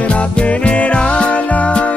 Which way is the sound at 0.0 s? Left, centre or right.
Left.